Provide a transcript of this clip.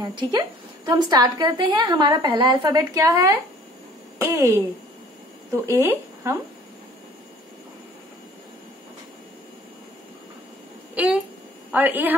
ठीक है, तो हम स्टार्ट करते हैं। हमारा पहला अल्फाबेट क्या है? ए। तो ए हम ए और ए।